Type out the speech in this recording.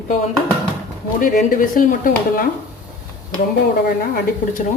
இப்போ வந்து மூடி 2 விசில் மட்டும் விடலாம். ரொம்ப விட வேணாம், அடி பிடிச்சிரும்.